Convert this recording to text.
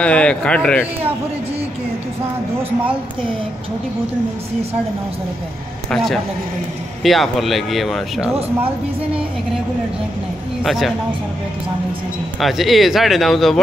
گھٹ ریٹ۔ یہ آفر ہے جی کہ تساں دو سمال تے ایک چھوٹی بوتل ملسی 950 روپے۔ اچھا۔ یہ آفر لگی پئی ہے جی۔ یہ آفر لگی ہے، ماشاءاللہ۔ دو سمال پیزے نے، ایک ریگولر ڈرنک نے، یہ 950 روپے تساں ملسی جی۔ اچھا، یہ 950۔